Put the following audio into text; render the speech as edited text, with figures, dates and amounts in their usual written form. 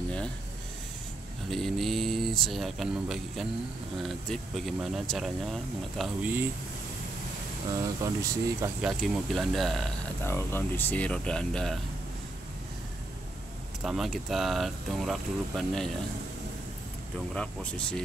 Ya. Kali ini saya akan membagikan tip bagaimana caranya mengetahui kondisi kaki-kaki mobil Anda atau kondisi roda Anda. Pertama kita dongkrak dulu bannya ya. Dongkrak posisi.